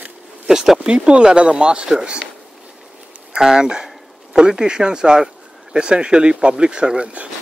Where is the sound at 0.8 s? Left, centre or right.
Right.